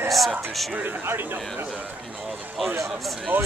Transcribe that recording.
Set this year, and you know, all the positive things.